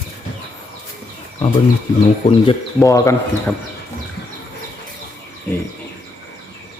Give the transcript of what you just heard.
มาเบิ่งหนูคุณยักบอกันนะครับ นี่